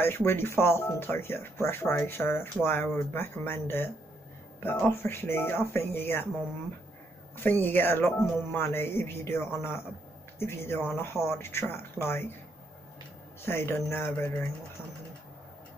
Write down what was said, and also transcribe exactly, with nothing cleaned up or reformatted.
It's really fast in Tokyo Expressway, so that's why I would recommend it. But obviously, I think you get more. I think you get a lot more money if you do it on a if you do it on a hard track, like say the Nürburgring or something.